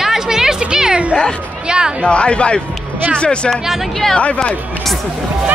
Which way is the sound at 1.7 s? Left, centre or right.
Right.